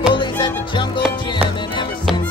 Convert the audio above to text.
Bullies at the jungle gym, and ever since.